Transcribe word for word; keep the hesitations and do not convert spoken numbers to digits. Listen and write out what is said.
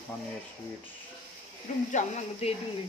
खाने स्वीट्स। रुक जा, मैं दे दूंगी।